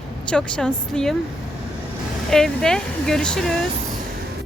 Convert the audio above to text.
Çok şanslıyım. Evde görüşürüz.